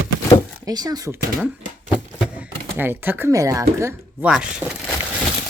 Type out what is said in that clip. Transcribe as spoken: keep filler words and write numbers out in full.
Eyşan Sultan'ın yani takı merakı var.